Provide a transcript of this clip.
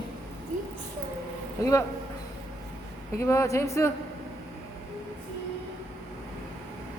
여기 봐. 여기 봐, 제임스.